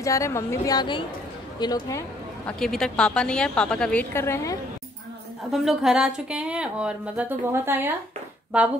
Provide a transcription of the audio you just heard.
जा रहे हैं, मम्मी भी आ गई, ये लोग हैं। बाकी अभी तक पापा नहीं आए, पापा का वेट कर रहे हैं। अब हम लोग घर आ चुके हैं और मज़ा तो बहुत आया। बाबू।